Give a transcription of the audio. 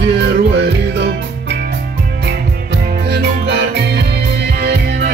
Ciervo herido en un jardín.